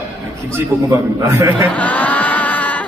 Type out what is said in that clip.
김치볶음밥입니다.